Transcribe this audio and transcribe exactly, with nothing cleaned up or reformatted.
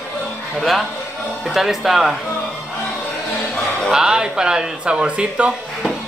¿Verdad? ¿Qué tal estaba? Ah, y para el saborcito.